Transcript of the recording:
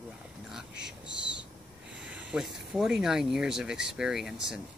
Robnoxious. With 49 years of experience and